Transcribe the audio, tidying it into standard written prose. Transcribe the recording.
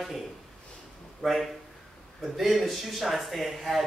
King, right? But then the shoeshine stand had